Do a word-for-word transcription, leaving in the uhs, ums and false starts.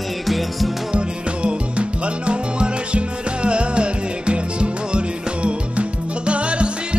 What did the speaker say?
يخسورينو خنور شمراري يخسورينو خضار.